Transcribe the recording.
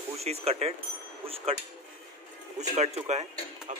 Bush is cutted, bush cut चुका है। अब।